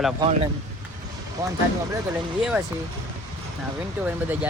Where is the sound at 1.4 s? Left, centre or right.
Centre.